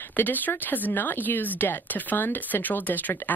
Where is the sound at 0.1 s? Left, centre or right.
Left.